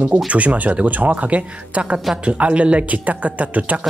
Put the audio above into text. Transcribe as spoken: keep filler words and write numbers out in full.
꼭 조심하셔야 되고 정확하게 짜까따 두 알렐레 기타까따 두 짜까.